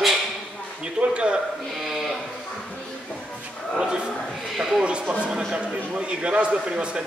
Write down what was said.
Не только против такого же спортсмена, как ты, но и гораздо превосходить.